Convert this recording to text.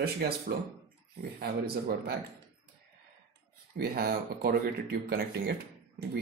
Fresh gas flow, we have a reservoir bag, we have a corrugated tube connecting it, we